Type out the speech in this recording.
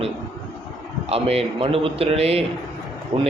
ஆமென். மனுபுத்திரனே, உன்னை.